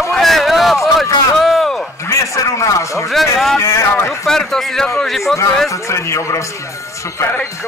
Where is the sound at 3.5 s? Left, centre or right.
Left.